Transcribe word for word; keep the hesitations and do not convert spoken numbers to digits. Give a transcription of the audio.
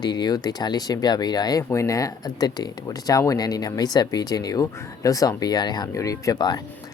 တွေကိုသေချာလေးရှင်းပြပေးတာရယ်ဝန်ထမ်းအသစ်တွေတခြားဝန်ထမ်းတွေနဲ့မိတ်ဆက်ပေးခြင်းတွေကိုလုပ်ဆောင်ပေးရတဲ့ဟာမျိုးတွေဖြစ်ပါတယ်။